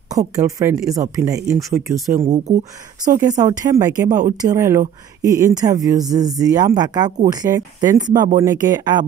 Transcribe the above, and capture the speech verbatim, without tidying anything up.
Girlfriend izawuphinda i-introduce ngoku. So ke sawuthemba ke uba uTirelo ii-interviews zihamba kakuhle, then sibabone ke abo.